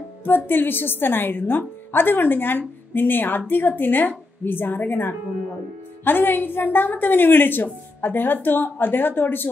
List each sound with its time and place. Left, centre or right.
0.5 s a woman's voice: left